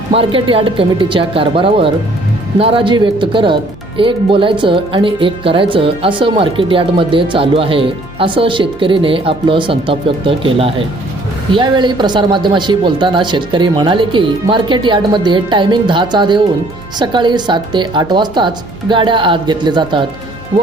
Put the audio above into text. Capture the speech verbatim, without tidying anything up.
Market yard कमिटीच्या कारभारावर नाराजी व्यक्त करत एक बोलायचं आणि एक करायचं असं मार्केट यार्डमध्ये चालू आहे, असं शेतकरीने आपलं संताप व्यक्त केला आहे. यावेळी प्रसारमाध्यमाशी बोलताना शेतकरी म्हणाले की मार्केट यार्डमध्ये टायमिंग दहाचा देऊन सकाळी सात ते आठ वाजताच गाड्या आत घेतले जातात. व.